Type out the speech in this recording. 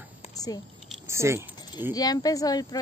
Sí. Sí. Ya empezó el